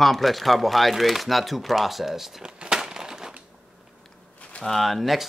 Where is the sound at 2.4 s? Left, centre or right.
Centre.